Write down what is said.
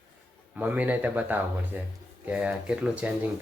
મમ્મીને તે બતાવવું પડશે કે કેટલું ચેન્જિંગ.